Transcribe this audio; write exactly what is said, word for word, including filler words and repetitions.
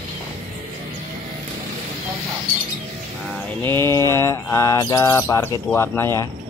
Nah, ini ada parkit warnanya.